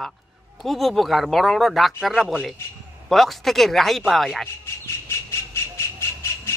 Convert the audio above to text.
খুব উপকার, বড় বড় ডাক্তাররা বলে পক্স থেকে রেহাই পাওয়া যায়।